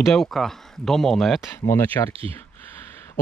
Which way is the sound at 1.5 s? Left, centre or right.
Left.